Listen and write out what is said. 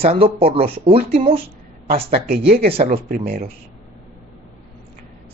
Por los últimos hasta que llegues a los primeros.